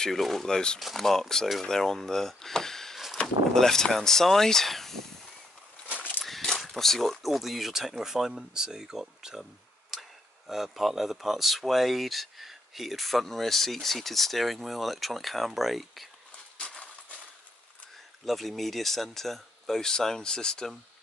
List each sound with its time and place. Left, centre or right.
0.0 s speech: centre
0.7 s speech: centre
6.2 s speech: centre
16.6 s a sound: left
18.2 s speech: centre